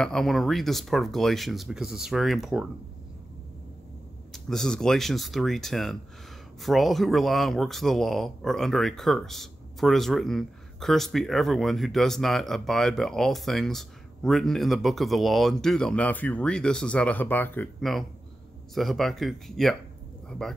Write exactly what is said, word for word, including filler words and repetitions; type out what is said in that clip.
I want to read this part of Galatians because it's very important. This is Galatians three ten. For all who rely on works of the law are under a curse. For it is written, cursed be everyone who does not abide by all things written in the book of the law and do them. Now, if you read this, is out of Habakkuk. No. Is that Habakkuk? Yeah. Habakkuk.